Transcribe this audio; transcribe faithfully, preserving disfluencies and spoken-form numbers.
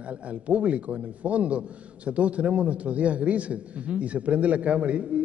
Al, al público, en el fondo. O sea, todos tenemos nuestros días grises uh-huh. y se prende la cámara y...